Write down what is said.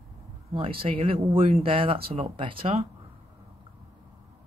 Like you say, your little wound there, that's a lot better.